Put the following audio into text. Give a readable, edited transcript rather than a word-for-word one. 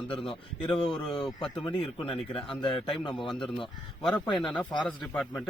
வந்திருந்தோம். இரவு ஒரு 10 மணி இருக்கும்னு நினைக்கிறேன். அந்த டைம் நம்ம வந்திருந்தோம். வரப்ப என்னன்னா ஃபாரஸ்ட் டிபார்ட்மெண்ட்.